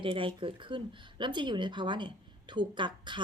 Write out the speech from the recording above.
ใด ๆ เกิดขึ้น แล้วมันจะอยู่ในภาวะเนี่ยถูกกักขัง